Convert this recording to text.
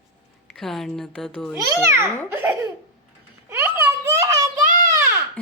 Karnı da doydu.